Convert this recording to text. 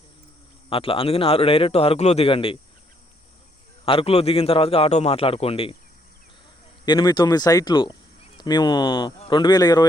అట్లా. అందుకని డైరెక్ట్ అరకులో దిగండి. అరకులో దిగిన తర్వాత ఆటో మాట్లాడుకోండి. 8-9 సైట్లు మేము 2020.